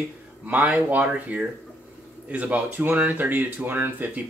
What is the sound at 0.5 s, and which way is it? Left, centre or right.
Speech, right.